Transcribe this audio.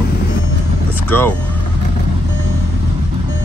Let's go.